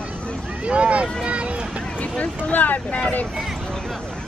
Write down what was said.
Keep this alive, Maddox.